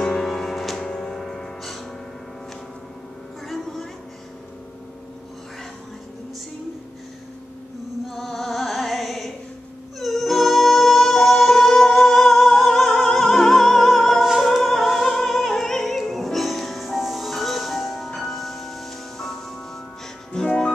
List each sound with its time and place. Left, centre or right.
0.0 s music: centre
8.1 s music: centre
20.3 s music: centre